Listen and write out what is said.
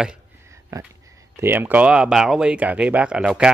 Đấy. Thì em có báo với cả cái bác ở Lào Cai.